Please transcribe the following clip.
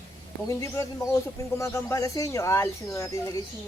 Kung hindi po natin makausap yung gumagambala sa inyo, aalisin na natin ilagay sa inyo.